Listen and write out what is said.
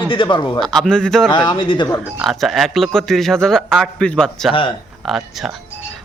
দিতে পারবো ভাই। আপনি দিতে পারবেন? হ্যাঁ, আমি দিতে পারবো। আচ্ছা, 1,30,000 8 পিস বাচ্চা। হ্যাঁ। আচ্ছা।